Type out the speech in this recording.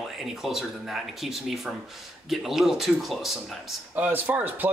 any closer than that, and it keeps me from getting a little too close sometimes. As far as plug